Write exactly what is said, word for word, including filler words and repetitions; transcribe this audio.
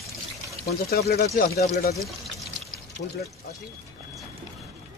পঞ্চাশ টাকা প্লেট আছে, আশি টাকা প্লেট আছে, ফুল প্লেট আশি।